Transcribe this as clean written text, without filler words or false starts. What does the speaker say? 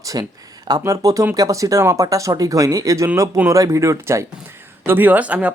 আপনার প্রথম ক্যাপাসিটার মাপাটা সঠিক হয়নি, এজন্য পুনরায় ভিডিওটি চাই। তো ভিউয়ার্স, আমি।